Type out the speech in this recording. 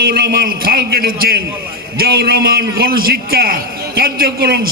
রহমান খাল কেটেছেন, জিয়াউর রহমান গণশিক্ষা কার্যক্রম।